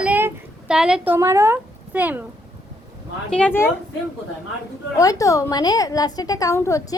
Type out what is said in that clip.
তাহলে তোমারও সেম, ঠিক আছে? সেম কোথায়? মার দুটো। ওই তো, মানে লাস্টেরটা কাউন্ট হচ্ছে।